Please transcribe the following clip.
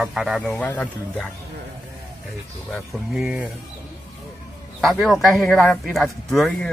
Paranormal kan diundang. Ya itu bengi. Tapi oke sing ora tidak iki.